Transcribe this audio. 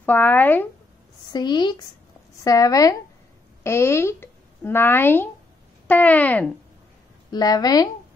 5, 6, 7, 8, 9, 10, 11.